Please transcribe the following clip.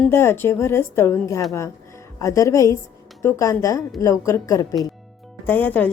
मंद आचेवरच तळून घ्यावा, अदरवाईज तो कांदा लवकर करपेल. आता या.